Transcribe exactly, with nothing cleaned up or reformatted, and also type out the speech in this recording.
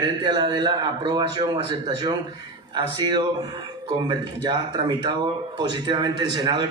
A la de la aprobación o aceptación ha sido ya tramitado positivamente en Senado.